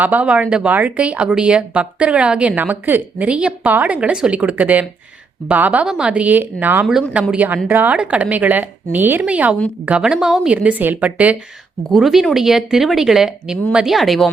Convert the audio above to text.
பாபா வாழ்ந்த வாழ்க்கை அவருடைய பக்தர்களாகிய நமக்கு நிறைய பாடங்களை சொல்லிக் கொடுக்குது. பாபாவை மாதிரியே நாமளும் நம்முடைய அன்றாட கடமைகளை நேர்மையாகவும் கவனமாகவும் இருந்து செயல்பட்டு குருவினுடைய திருவடிகளை நிம்மதியா அடைவோம்.